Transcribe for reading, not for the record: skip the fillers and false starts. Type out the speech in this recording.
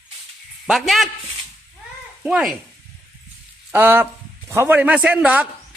บักยักษ์ ห่วย เขาบ่ได้มาเซ็นดอก